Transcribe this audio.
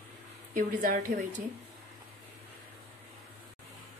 एवढी जाड ठेवायची.